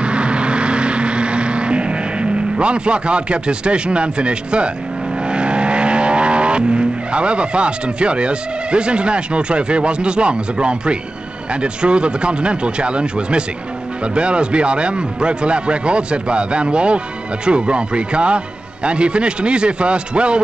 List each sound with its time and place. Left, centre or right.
0.0 s vehicle: right
11.6 s speech: right